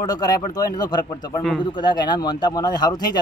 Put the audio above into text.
કરાય પણ તોય નતો ફરક પડતો. પણ મેં કીધું કદાચ એના મોનતા મોના સારું થઈ.